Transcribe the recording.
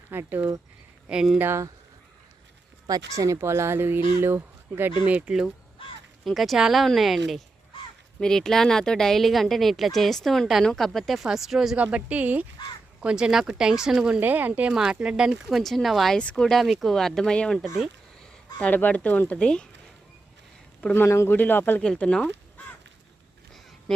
అటు ఎండ, పచ్చని పొలాలు, ఇల్లు, గడ్డిమేట్లు, ఇంకా చాలా ఉన్నాయండి. మీరు ఇట్లా నాతో డైలీగా అంటే నేను ఇట్లా చేస్తూ ఉంటాను. కాకపోతే ఫస్ట్ రోజు కాబట్టి కొంచెం నాకు టెన్షన్గా ఉండే, అంటే మాట్లాడడానికి కొంచెం నా వాయిస్ కూడా మీకు అర్థమయ్యే ఉంటుంది, తడబడుతూ ఉంటుంది. ఇప్పుడు మనం గుడి లోపలికి వెళ్తున్నాం.